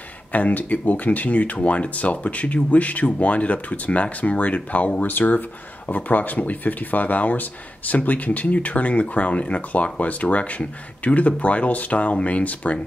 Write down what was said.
and it will continue to wind itself. But should you wish to wind it up to its maximum rated power reserve of approximately 55 hours, simply continue turning the crown in a clockwise direction. Due to the bridle style mainspring,